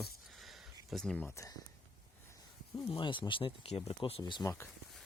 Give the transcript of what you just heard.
Познімати. Ну, має смачний такий абрикосовий смак.